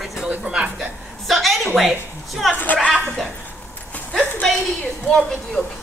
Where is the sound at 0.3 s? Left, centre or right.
Centre.